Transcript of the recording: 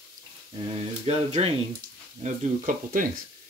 And it's got a drain. I'll do a couple things.